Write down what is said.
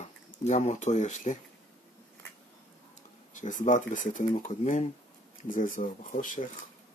גם אותו יש לי, שהסברתי בסרטונים הקודמים, זה זוהר בחושך.